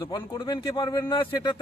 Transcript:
মদ্যপান করবেন কে পারবেন না সেটা।